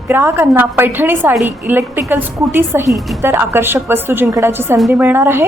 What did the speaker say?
ग्राहकांना पैठणी साडी, इलेक्ट्रिकल स्कूटीसही इतर आकर्षक वस्तू जिंकण्याची संधी मिळणार आहे.